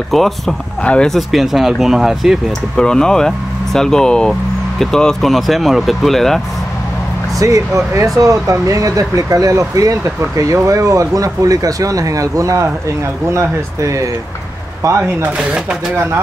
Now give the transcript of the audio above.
Costo. A veces piensan algunos así, fíjate, pero no, ¿verdad? Es algo que todos conocemos, lo que tú le das. Sí, eso también es de explicarle a los clientes, porque yo veo algunas publicaciones en algunas páginas de ventas de ganado.